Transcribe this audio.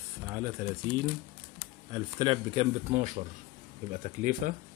على 30,000 طلعت بكام؟ ب 12. يبقى تكلفة.